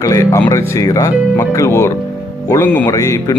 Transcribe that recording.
மக்களை அமரச் செய்கிறார். மக்கள் ஓர் ஒழுங்குமுறையை.